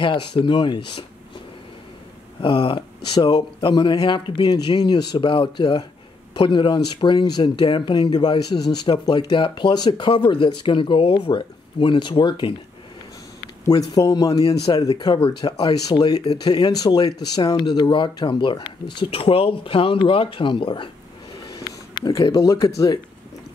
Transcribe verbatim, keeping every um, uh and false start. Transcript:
Past the noise. Uh, so I'm gonna have to be ingenious about uh, putting it on springs and dampening devices and stuff like that, plus a cover that's gonna go over it when it's working, with foam on the inside of the cover to isolate, to insulate the sound of the rock tumbler. It's a twelve pound rock tumbler. Okay, but look at the